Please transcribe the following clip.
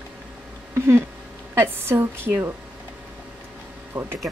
That's so cute.